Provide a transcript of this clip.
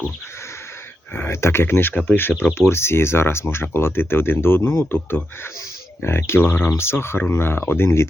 Так як книжка пише, пропорції зараз можна колотити один до одного, тобто кілограм сахару на 1 літр.